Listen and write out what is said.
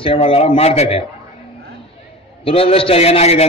ಸೇವಾದಳ ಮಾಡ್ತಾಯಿದೆ. ದುರದೃಷ್ಟ ಏನಾಗಿದೆ.